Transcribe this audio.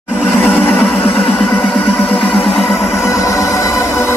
(no speech)